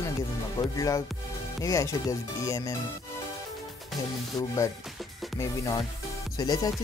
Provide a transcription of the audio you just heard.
Gonna give him a good luck. Maybe I should just BMM him too, but maybe not. So let's actually